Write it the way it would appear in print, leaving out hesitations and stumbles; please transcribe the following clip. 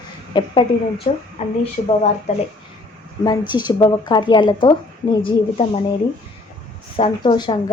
ఎప్పటి నుంచో అన్ని శుభవార్తలే. మంచి శుభకార్యాలతో నీ జీవితం అనేది సంతోషంగా.